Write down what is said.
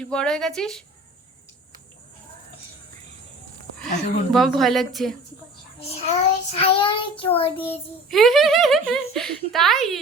বড় হয়ে গেছিস বাবা, ভয় লাগছে। তাই।